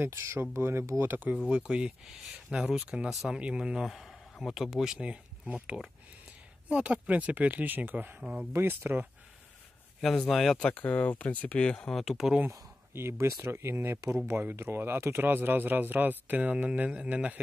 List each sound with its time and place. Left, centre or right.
0.0 s speech: right
1.1 s a man's voice: right
1.4 s speech: centre
3.3 s a man's voice: centre
8.2 s speech: centre
8.5 s speech: right
9.9 s speech: centre
10.6 s speech: centre
11.9 s speech: centre
12.4 s a man's voice: right; by 17.4 s centre